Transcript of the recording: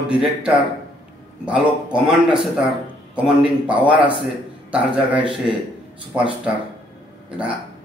Director, ভালো command আছে, তার কমান্ডিং পাওয়ার আছে, তার জায়গায় সে সুপারস্টার। এটা।